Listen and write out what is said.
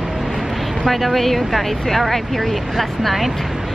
By the way, you guys, we arrived here last night.